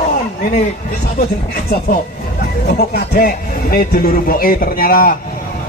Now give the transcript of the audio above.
Ini siapa jenenge sapa? Oh, Kadek. Ini dulur mboke ternyata.